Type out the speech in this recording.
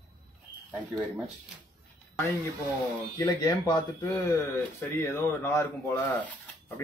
Thank you very much. Morning இப்போ கீழே game பார்த்துட்டு சரி ஏதோ நல்லா இருக்கும் போல.